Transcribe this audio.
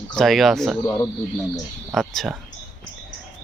জায়গা আছে। গরু আরো দুধ নামবে। আচ্ছা।